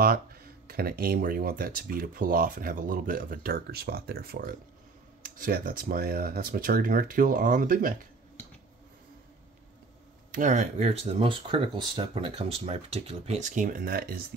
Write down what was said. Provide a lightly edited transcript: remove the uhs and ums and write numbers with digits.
Kind of aim where you want that to be to pull off and have a little bit of a darker spot there for it. So yeah, that's my targeting reticule on the BigMek. All right, we are to the most critical step when it comes to my particular paint scheme, and that is the